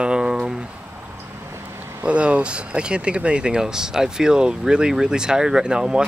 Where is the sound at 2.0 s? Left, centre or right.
Right.